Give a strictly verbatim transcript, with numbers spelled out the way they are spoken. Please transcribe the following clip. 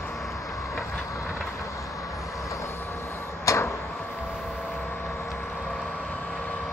(no speech)